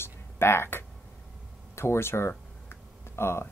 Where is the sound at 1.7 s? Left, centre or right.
Left.